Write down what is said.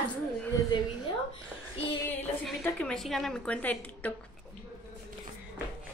Subir ese video. Y los invito a que me sigan a mi cuenta de TikTok.